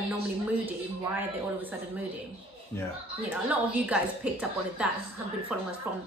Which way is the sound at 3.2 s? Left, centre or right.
Centre.